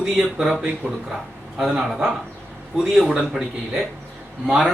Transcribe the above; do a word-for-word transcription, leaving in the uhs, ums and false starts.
புதிய பிறப்பை கொடுக்கிறார். அதனால தான் புதிய உடன்படிக்கையிலே மரண.